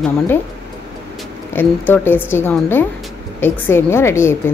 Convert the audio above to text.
ఎంతో టేస్టీగా ఉండే ఎగ్ సేమియా రెడీ అయిపోయింది.